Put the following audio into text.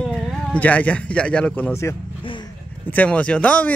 Ya lo conoció. Se emocionó, mira.